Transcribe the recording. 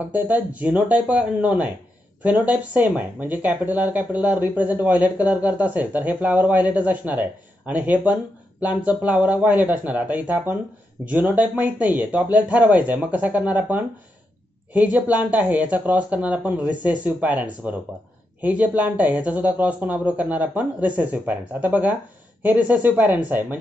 फक्त इथं जिनोटाईप अननोन आहे, फेनोटाईप सेम आहे. म्हणजे capital R capital R represent violet colour करत असेल तर हे फ्लावर व्हायलेटच असणार आहे आणि हे पण प्लांटचं फ्लावर व्हायलेट असणार आहे. आता इथं आपण जिनोटाईप माहीत नाही आहे, तो आपल्याला ठरवायचा आहे. मग कसा करणार आपण? हे जे प्लांट आहे याचा क्रॉस करणार आपण रिसेसिव्ह पॅरेंट्स बरोबर. हे जे प्लांट आहे ह्याचा सुद्धा क्रॉस कोणाबरोबर करणार आपण? Recessive parents. आता बघा, हे रिसेसिव्ह पॅरेंट्स आहे म्हणजे.